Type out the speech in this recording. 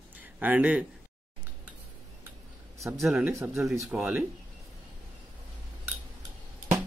And సబ్జాలు అండి, సబ్జాలు తీసుకోవాలి.